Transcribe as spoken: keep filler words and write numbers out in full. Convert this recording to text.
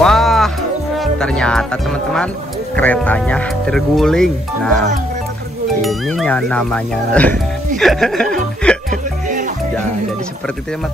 Wah, ternyata teman-teman keretanya terguling. Nah, ini namanya. Ya, jadi seperti itu ya.